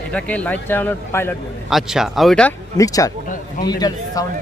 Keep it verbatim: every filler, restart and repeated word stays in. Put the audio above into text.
এটাকে লাইট চালানোর পাইলট বলে। আচ্ছা, আর ওইটা মিক্সচার? ওটা ডিজিটাল সাউন্ড।